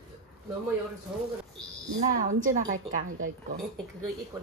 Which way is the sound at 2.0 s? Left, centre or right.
Right.